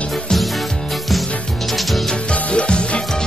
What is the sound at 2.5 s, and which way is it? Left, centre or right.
Music, left.